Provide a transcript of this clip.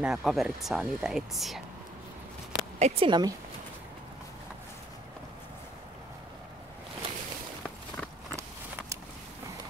Nämä kaverit saa niitä etsiä. Etsi Nami.